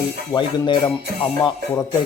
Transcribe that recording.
വൈകുന്നേരം അമ്മ പുറത്തേക്ക്.